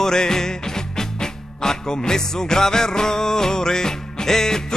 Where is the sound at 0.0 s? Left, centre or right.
Centre.